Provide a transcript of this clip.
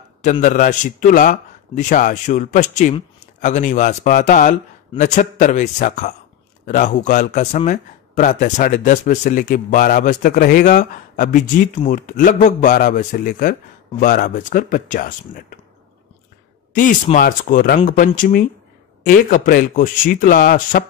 चंद्र राशि तुला, दिशा शूल पश्चिम, अग्निवास पाताल, नक्षत्र वैशाखा। राहु काल का समय प्रातः 10:30 बजे से लेकर 12 बजे तक रहेगा। अभिजीत मुहूर्त लगभग 12 बजे से लेकर 12:50। 30 मार्च को रंग पंचमी, 1 अप्रैल को शीतला।